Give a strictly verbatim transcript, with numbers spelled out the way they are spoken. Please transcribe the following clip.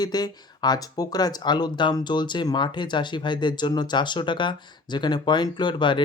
আজ পোখরাজ আলুর দাম চলছে মাঠে চাষি ভাইদের জন্য চারশো টাকা, যেখানে পয়েন্ট লোড বা।